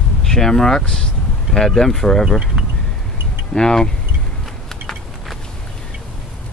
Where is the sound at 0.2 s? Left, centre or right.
Centre.